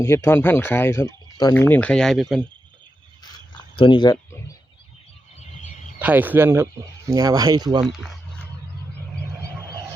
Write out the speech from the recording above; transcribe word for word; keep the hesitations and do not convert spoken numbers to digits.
เฮ็ดท่อนพันธุ์ขายครับ ตอนนี้เน้นขยายไปก่อน ตัวนี้ก็ ท้ายเขื่อนครับหญ้าไว้ท่วม